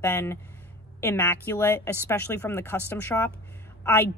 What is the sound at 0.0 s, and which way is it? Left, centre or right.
Speech, centre.